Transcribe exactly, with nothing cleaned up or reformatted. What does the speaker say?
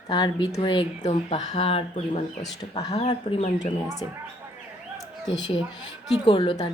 তার ভিতরে একদম পাহাড় পরিমাণ কষ্ট, পাহাড় পরিমাণ জমে আছে যে সে কী করলো তার।